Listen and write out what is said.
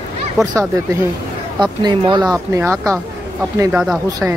पुरसा देते हैं अपने मौला, अपने आका, अपने दादा हुसैन।